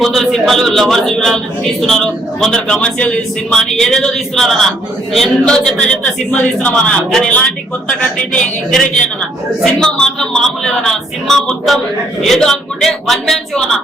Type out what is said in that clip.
కొందరు సినిమాలు లవర్స్ చూడాలని తీస్తున్నారు, కొందరు కమర్షియల్ సినిమా అని ఏదేదో తీస్తున్నారు అన్న. ఎన్నో చెత్త చెత్త సినిమా తీస్తున్నాం అన్న. కానీ ఇలాంటి కొత్త కంటెంట్ ఎంకరేజ్ చేయండి అన్న. సినిమా మాత్రం మామూలు లేదన్న. సినిమా మొత్తం ఏదో అనుకుంటే one man show అన్న.